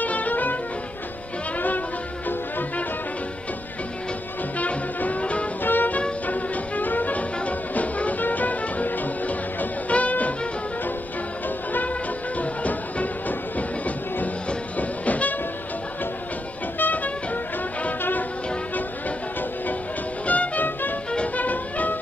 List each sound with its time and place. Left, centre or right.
0.0 s music: left
4.6 s music: left
5.6 s music: left
6.2 s music: left
11.4 s music: left
12.4 s music: left
16.7 s music: left
20.2 s music: left